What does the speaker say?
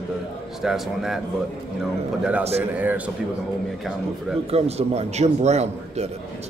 The stats on that, but put that out there in the air so people can hold me accountable for that. Who comes to mind? Jim Brown did it.